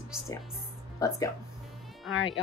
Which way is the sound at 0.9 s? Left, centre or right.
Centre.